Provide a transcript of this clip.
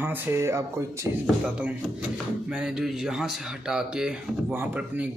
यहाँ से आपको एक चीज़ बताता हूँ, मैंने जो यहाँ से हटा के वहाँ पर अपनी।